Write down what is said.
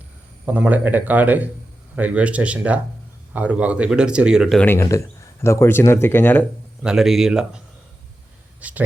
അപ്പോൾ നമ്മൾ എടക്കാട് റെയിൽവേ സ്റ്റേഷന്റെ ആ ഒരു ഭാഗത്ത് ഇവിടെ ഒരു ചെറിയൊരു ടേണിംഗ് ഉണ്ട്. അതൊക്കെ ഒഴിച്ച് നിർത്തിക്കഴിഞ്ഞാൽ നല്ല രീതിയിലുള്ള.